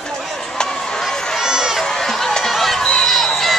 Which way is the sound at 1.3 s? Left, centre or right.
Centre.